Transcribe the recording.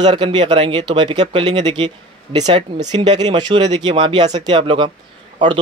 बाज़ार कन भी अगर आएंगे तो भाई पिकअप कर लेंगे। देखिए डिसाइड मिस्किन बेकरी मशहूर है, देखिए वहाँ भी आ सकते हैं आप लोग। और।